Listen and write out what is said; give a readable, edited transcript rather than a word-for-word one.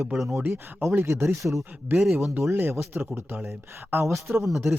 ಒಬ್ಬಳು ನೋಡಿ ಅವಳಿಗೆ ಧರಿಸಲು ಬೇರೆ ಒಂದು ಒಳ್ಳೆಯ ವಸ್ತ್ರ ಕೊಡುತ್ತಾಳೆ. ಆ ವಸ್ತ್ರವನ್ನು ಧರಿಸಿ.